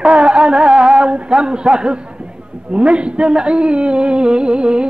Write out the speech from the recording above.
أنا وكم شخص مجتمعين.